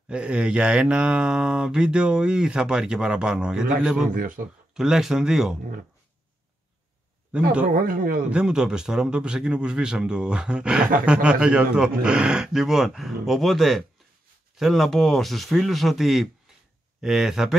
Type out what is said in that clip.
Για ένα βίντεο ή θα πάρει και παραπάνω; Γιατί βλέπω δύο, τουλάχιστον δύο. Ναι. Δεν μου το είπες τώρα, μου το είπες εκείνο που σβήσαμε το. Γι' αυτό. Λοιπόν, οπότε θέλω να πω στους φίλους ότι θα